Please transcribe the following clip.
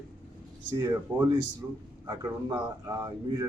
పోలీసులు అక్కడ ఉన్న ఇమీడియట్.